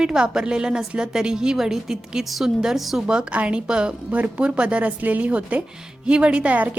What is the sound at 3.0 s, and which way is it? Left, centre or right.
A woman's voice, centre.